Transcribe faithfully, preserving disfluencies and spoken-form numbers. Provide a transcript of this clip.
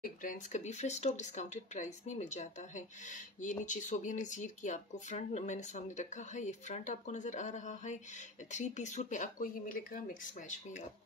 Brands का भी fresh stock discounted price में मिल जाता है। ये नीचे सोबिया नज़ीर की आपको फ्रंट मैंने सामने रखा है, ये फ्रंट आपको नज़र आ रहा है। Three piece suit में आपको ये मिलेगा, मिक्स मैच में आप।